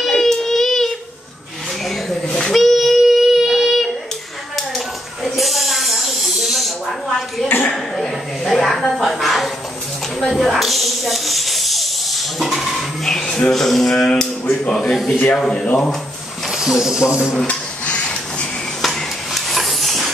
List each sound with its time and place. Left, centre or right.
0.0 s child singing: centre
1.9 s child singing: centre
4.6 s a sound: centre
10.2 s snake: centre
13.5 s a sound: centre
15.3 s speech: centre
16.4 s speech: centre
17.5 s printer: left
18.8 s a sound: centre